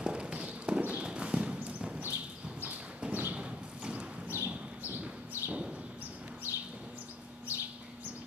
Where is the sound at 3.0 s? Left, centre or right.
Right.